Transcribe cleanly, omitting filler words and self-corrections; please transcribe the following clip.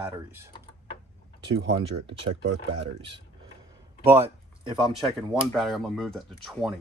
Batteries, 200 to check both batteries. But if I'm checking one battery, I'm gonna move that to 20.